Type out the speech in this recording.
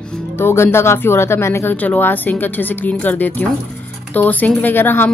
तो गंदा काफ़ी हो रहा था। मैंने कहा चलो आज सिंक अच्छे से क्लीन कर देती हूँ। तो सिंक वगैरह हम